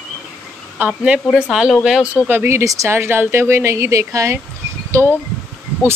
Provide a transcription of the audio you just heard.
आपने पूरे साल हो गए उसको कभी डिस्चार्ज डालते हुए नहीं देखा है, तो।